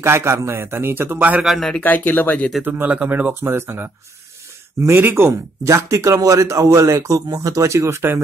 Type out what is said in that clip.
काय कारण आहेत आणि याच्यातून बाहेर काढण्यासाठी काय केलं पाहिजे ते तुम्ही मला कमेंट बॉक्समध्ये सांगा. मेरी कोम जागतिक क्रमवारीत अव्वल आहे, खूप महत्वाची गोष्ट आहे.